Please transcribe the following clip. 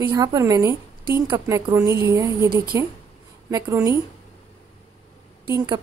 तो यहाँ पर मैंने 3 कप मैक्रोनी ली है। ये देखिए, मैक्रोनी 3 कप।